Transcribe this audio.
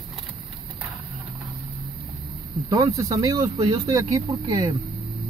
Entonces, amigos, pues yo estoy aquí porque